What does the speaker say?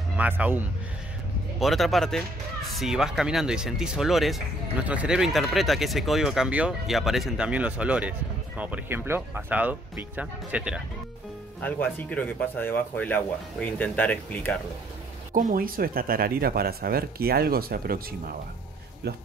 Más aún. Por otra parte, si vas caminando y sentís olores, nuestro cerebro interpreta que ese código cambió y aparecen también los olores, como por ejemplo asado, pizza, etc. Algo así creo que pasa debajo del agua. Voy a intentar explicarlo. ¿Cómo hizo esta tararira para saber que algo se aproximaba? Los